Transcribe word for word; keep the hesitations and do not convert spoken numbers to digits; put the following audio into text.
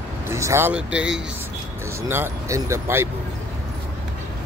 These holidays is not in the Bible.